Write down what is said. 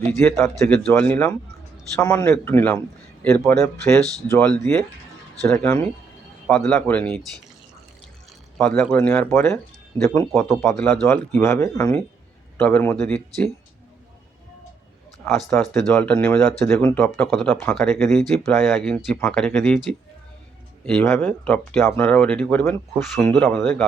ভিজিয়ে তার থেকে জল নিলাম, সামান্য একটু নিলাম। এরপরে ফ্রেশ জল দিয়ে সেটাকে আমি পাতলা করে নিয়েছি। পাতলা করে নেওয়ার পরে দেখুন কত পাতলা জল, কিভাবে আমি টবের মধ্যে দিচ্ছি। আস্তে আস্তে জলটা নেমে যাচ্ছে। দেখুন টবটা কতটা ফাঁকা রেখে দিয়েছি, প্রায় 1 ইঞ্চি ফাঁকা রেখে দিয়েছি। এইভাবে টবটি আপনারাও রেডি করবেন, খুব সুন্দর আপনাদের গাছ।